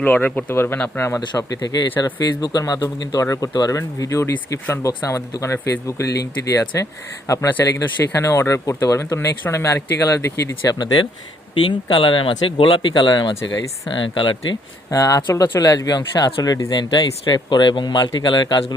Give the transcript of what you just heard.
Order করতে পারবেন আপনারা আমাদের শপটি থেকে। এছাড়া ফেসবুকের মাধ্যমে কিন্তু অর্ডার করতে পারবেন। ভিডিও ডিসক্রিপশন বক্সে আমাদের দোকানের ফেসবুকের লিঙ্কটি দিয়ে আছে, আপনারা চাইলে কিন্তু সেখানেও অর্ডার করতে পারবেন। তো নেক্সট ওয়ান আমি আরেকটি কালার দেখিয়ে দিচ্ছি আপনাদের, পিঙ্ক কালারের মাঝে, গোলাপি কালারের মাঝে গাইস কালারটি। আঁচলটা চলে আসবে অংশে, আঁচলের ডিজাইনটা স্ট্রাইপ করা এবং মাল্টি কালারের কাজগুলো।